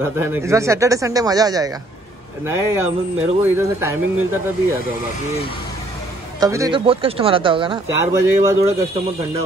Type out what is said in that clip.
आता है ना. इस बार सैटरडे संडे मजा आ जाएगा. नहीं, हम मेरे को इधर से टाइमिंग मिलता तभी आता हूँ, बाकी तभी तो इधर बहुत कस्टमर आता होगा ना? 4 बजे के बाद थोड़ा कस्टमर ठंडा.